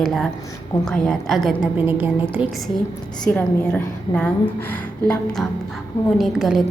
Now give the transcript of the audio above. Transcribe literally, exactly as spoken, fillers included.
Kung kaya't agad na binigyan ni Trixie si Ramir ng laptop, ngunit galit.